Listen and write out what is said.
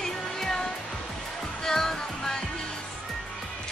Down on my knees.